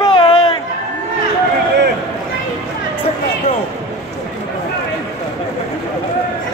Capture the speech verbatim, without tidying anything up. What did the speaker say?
Take that belt.